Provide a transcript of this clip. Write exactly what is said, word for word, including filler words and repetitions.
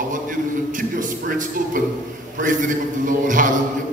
I want you to keep your spirits open. Praise the name of the Lord. Hallelujah.